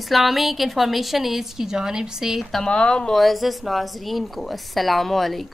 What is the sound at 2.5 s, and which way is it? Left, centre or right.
Speech, centre.